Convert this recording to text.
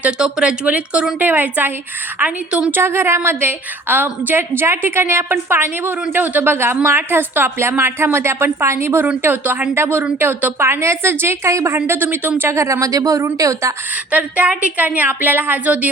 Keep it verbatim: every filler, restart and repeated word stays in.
तर तो प्रज्वलित करून ठेवायचा आहे. आणि तुमच्या घरामध्ये ज्या ज्या ठिकाणी आपण पाणी भरून ठेवतो बघा, माठ असतो आपल्या माठामध्ये आपण पाणी भरून ठेवतो, हंडा भरून ठेवतो, पाण्याचं जे काही भांडं तुम्ही तुमच्या घरामध्ये भरून ठेवता तर त्या ठिकाणी आपल्याला हा जो दिवा.